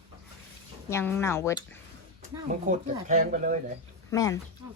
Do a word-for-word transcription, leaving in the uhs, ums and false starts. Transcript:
ยังเน่าเบิด มังคุดก็แทงไปเลยเลย แม่น